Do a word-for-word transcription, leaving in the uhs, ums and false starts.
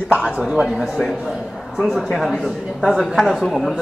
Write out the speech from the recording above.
一打手就往里面塞，真是天寒地冻。但是看得出我们的。